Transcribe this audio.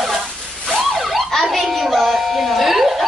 I think you will, you know.